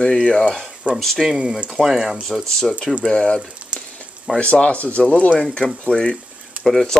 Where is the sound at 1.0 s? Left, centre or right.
Centre.